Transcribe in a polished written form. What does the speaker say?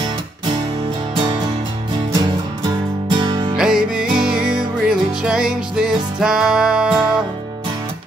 Maybe you really changed this time.